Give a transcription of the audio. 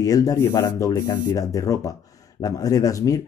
Y Eldar llevaran doble cantidad de ropa. La madre de Asmir.